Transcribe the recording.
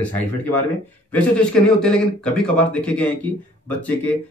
Side effect के बारे में। वैसे तो इसके नहीं होते, लेकिन कभी कभार देखे गए हैं कि बच्चे के